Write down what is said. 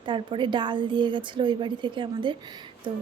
তারপরে ডাল দিয়ে গেছিলো ওই বাড়ি থেকে আমাদের। তো।